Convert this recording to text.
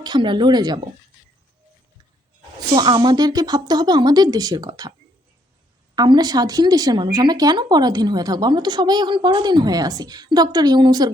আমরা লড়ে যাব। সো আমাদেরকে ভাবতে হবে আমাদের দেশের কথা। আমরা স্বাধীন দেশের মানুষ, আমরা কেন পরাধীন হয়ে থাকবো? আমরা তো সবাই এখন পরাধীন হয়ে আছি। ডক্টর ইউনূসের।